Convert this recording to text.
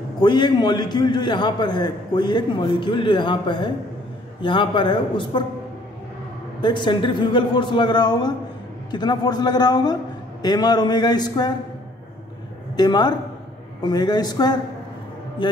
कोई एक मॉलिक्यूल जो यहाँ पर है, कोई एक मॉलिक्यूल जो यहाँ पर है, उस पर एक सेंट्रीफ्यूगल फोर्स लग रहा होगा। कितना फोर्स लग रहा होगा? M R omega square, M R omega square. या।